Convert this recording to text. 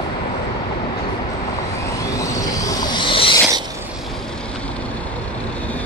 (no speech)